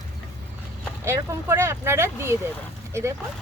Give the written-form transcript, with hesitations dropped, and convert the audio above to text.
এরকম করে আপনারা দিয়ে দেবেন। এই দেখুন।